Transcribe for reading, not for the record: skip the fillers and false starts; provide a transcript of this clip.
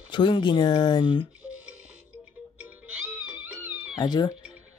조임기는 아주.